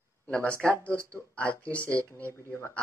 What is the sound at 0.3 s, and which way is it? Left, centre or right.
Speech, left.